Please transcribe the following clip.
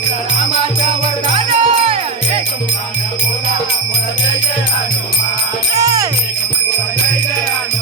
रामाच्या वरदान, एक मुखान बोला बोला जय जय हनुमान, एक बोला जय जय हनुमान.